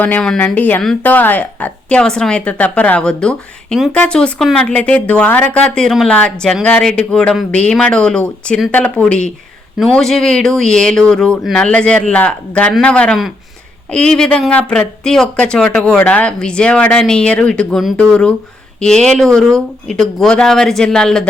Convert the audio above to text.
ఉండండి. ఎంతో అత్యవసరమైతే తప్ప రావద్దు. ఇంకా చూసుకున్నట్లయితే ద్వారకా తిరుమల, జంగారెడ్డిగూడెం, భీమడోలు, చింతలపూడి, నూజివీడు, ఏలూరు, నల్లజర్ల, గన్నవరం, ఈ విధంగా ప్రతి ఒక్క చోట కూడా విజయవాడ నియరు, ఇటు గుంటూరు, ఏలూరు, ఇటు గోదావరి జిల్లాల్లో.